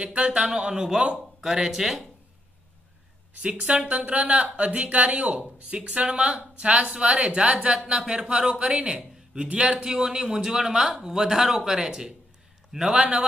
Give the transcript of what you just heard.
એકલતાનો અનુભવ કરે છે. શિક્ષણ તંત્રના અધિકારીઓ શિક્ષણમાં છાસવારે જાત જાતના ફેરફારો કરીને વિદ્યાર્થીઓની મૂંઝવણમાં વધારો કરે છે. નવા નવા